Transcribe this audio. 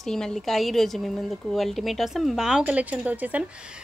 శ్రీ మల్లిక. ఈరోజు మీ ముందుకు అల్టిమేట్ అవసరం బావ కలెక్షన్తో వచ్చేసాను.